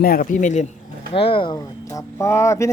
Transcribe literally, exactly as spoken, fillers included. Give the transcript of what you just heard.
แม่กับพี่เมลินเออจับป้าพี่.